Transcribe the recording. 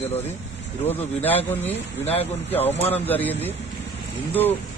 తెలియదు. ఈరోజు వినాయకునికి అవమానం జరిగింది. హిందూ